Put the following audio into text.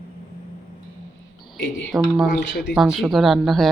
এই যে তো মাংস তো রান্না হয়ে।